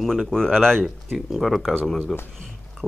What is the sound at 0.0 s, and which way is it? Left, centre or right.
Speech, centre.